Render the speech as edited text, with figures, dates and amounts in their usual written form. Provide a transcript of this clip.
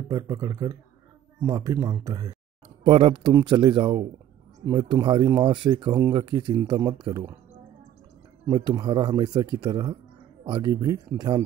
पैर पकड़कर माफ़ी मांगता है। पर अब तुम चले जाओ, मैं तुम्हारी माँ से कहूँगा कि चिंता मत करो, मैं तुम्हारा हमेशा की तरह आगे भी ध्यान।